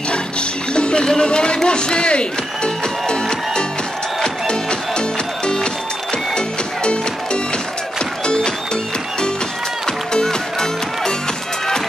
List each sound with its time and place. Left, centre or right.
0.1 s music: left
10.2 s music: centre